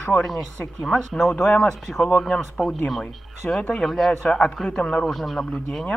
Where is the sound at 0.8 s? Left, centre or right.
Centre.